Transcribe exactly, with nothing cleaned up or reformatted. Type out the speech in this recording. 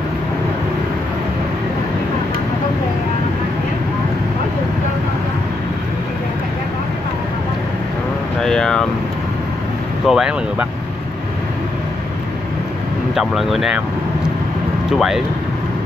Đây um, cô bán là người Bắc, chồng là người Nam, chú Bảy.